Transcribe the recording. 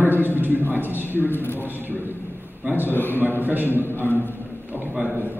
Between IT security and water security, right? So in my profession, I'm occupied with